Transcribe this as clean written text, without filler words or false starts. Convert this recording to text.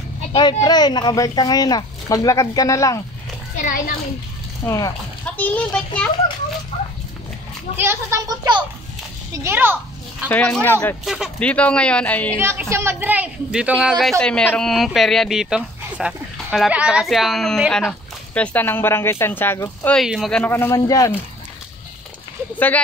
Ay pre, nakabike ka ngayon ah. Maglakad ka na lang. Sirain namin. Oo nga. Pati mo yung bike niya. Sino sa Tambutso? Si Jiro. So yan nga guys. Dito ngayon ay Ikaw siya mag-drive. Dito nga guys ay merong perya dito. Malapit na kasi ang ano, pesta ng Barangay Santiago. Uy, magano ka naman diyan. So guys,